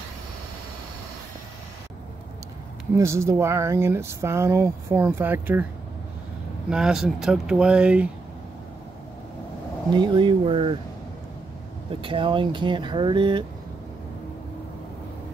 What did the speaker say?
And this is the wiring in its final form factor. Nice and tucked away neatly where the cowling can't hurt it.